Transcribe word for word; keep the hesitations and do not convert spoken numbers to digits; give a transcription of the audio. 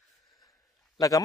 แล้วก็